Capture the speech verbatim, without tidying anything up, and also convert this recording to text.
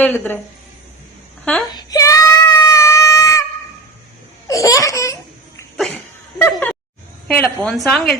ಹೇಳಿದ್ರೆ ಹಾ ಹೇಳಪ್ಪ, ಒಂದ್ ಸಾಂಗ್.